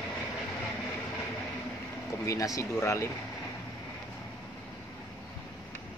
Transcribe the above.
Kombinasi Duralim.